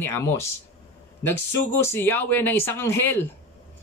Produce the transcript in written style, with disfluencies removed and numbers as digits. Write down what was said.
Ni Amos. Nagsugo si Yahweh ng isang anghel.